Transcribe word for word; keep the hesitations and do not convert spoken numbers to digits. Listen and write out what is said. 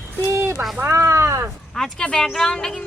এ বাবা, আজকে ব্যাকগ্রাউন্ডটা কিন্তু।